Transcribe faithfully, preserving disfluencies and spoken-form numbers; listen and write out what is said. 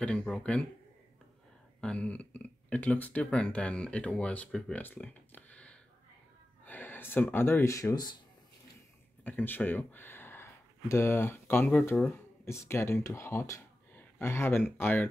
Getting broken, and it looks different than it was previously. Some other issues I can show you. The converter is getting too hot. I have an I R.